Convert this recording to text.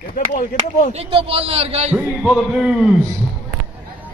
Get the ball, get the ball. Take the ball now, guys. 3 for the Blues.